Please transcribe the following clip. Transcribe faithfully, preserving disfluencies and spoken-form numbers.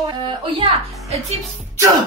Uh, oh yeah, uh, tips.